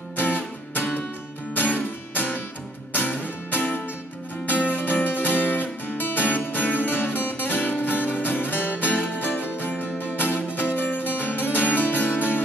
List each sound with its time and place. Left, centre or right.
0.2 s music: left